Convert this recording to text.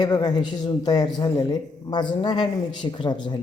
हे बघा, हे शिजून तयार झालेले. माझं ना हँड मिक्सी खराब झाली.